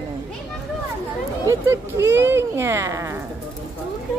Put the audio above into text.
Pituquinha!